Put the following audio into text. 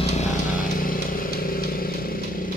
Nah.